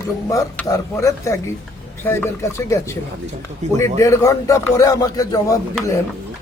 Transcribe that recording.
জুম্মার তারপরে ত্যাগী সাহেবের কাছে গেছিলাম। উনি 1.5 ঘন্টা পরে আমাকে জবাব দিলেন।